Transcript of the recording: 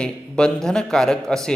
बंधनकारक असेल.